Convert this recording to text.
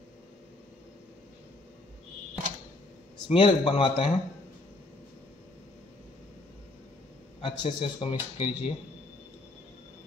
Smear बनवाते हैं। अच्छे से इसको मिक्स कीजिए।